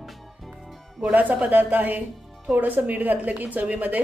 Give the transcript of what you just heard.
गोडाचा पदार्थ आहे, थोडंसं मीठ घातलं की चवीमध्ये.